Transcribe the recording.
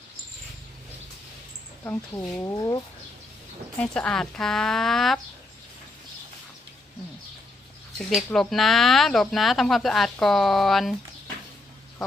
ต้องถู ให้สะอาดครับ เด็กๆหลบนะ หลบนะทำความสะอาดก่อน